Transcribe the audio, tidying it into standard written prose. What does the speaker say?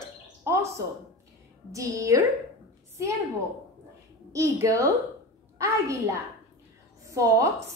oso. Deer, ciervo. Eagle, águila. Fox.